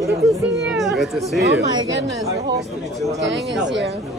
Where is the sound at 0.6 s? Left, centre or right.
Centre.